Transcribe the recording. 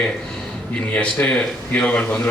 ಇನ್ನು ಎಷ್ಟೇ ಹೀರೋಗಳು ಬಂದರು.